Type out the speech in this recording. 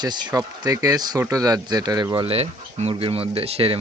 সব থেকে ছোট জাত যেটারে বলে মুরগির মধ্যে সেরে।